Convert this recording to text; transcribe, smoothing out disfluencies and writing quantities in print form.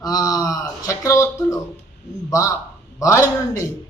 చక్రవర్తులు బారి నుండి.